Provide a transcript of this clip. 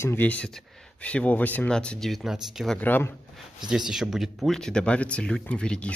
Весит всего 18-19 килограмм. Здесь еще будет пульт и добавится лютневый регистр.